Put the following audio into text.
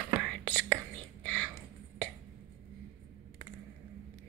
Birds coming out.